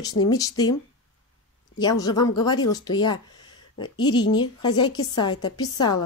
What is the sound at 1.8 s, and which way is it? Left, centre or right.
Speech, centre.